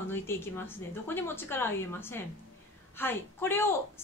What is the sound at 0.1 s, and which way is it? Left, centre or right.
A woman's voice, centre.